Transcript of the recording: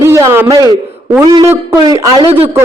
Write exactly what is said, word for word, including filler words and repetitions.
தெரியாமல் உள்ளுக்குள் அழுது.